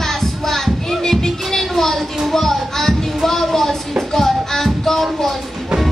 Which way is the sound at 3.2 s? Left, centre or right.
Centre.